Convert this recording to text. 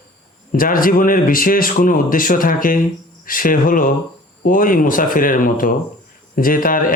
যার জীবনের বিশেষ কোনো উদ্দেশ্য থাকে সে হলো ওই মুসাফিরের মতো যে তার।